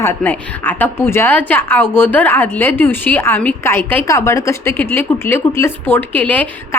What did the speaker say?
राहत नाही. आता पूजाच्या अगोदर आदल्या दिवशी आम्ही काय काय काबाड कष्ट घेतले, कुठले कुठले स्पोर्ट केले.